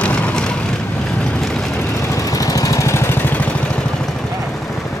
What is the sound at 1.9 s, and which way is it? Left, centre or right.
Vehicle, left.